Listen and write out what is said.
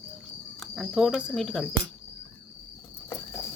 आणि थोडंसं मीठ घालते.